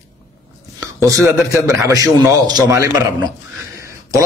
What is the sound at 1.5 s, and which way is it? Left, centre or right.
A man's voice, centre.